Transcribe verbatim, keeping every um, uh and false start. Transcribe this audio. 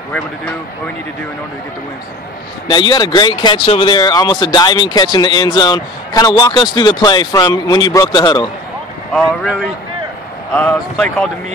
We're able to do what we need to do in order to get the wins. Now, you had a great catch over there, almost a diving catch in the end zone. Kind of walk us through the play from when you broke the huddle. Uh, really, uh, it was a play called to me.